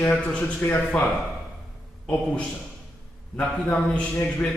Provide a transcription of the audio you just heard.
Troszeczkę jak fala. Opuszczam. Napinam mięśnie grzbietu.